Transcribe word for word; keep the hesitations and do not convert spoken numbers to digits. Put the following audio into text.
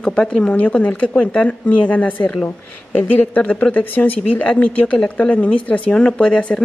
Patrimonio con el que cuentan, niegan hacerlo. El director de Protección Civil admitió que la actual administración no puede hacer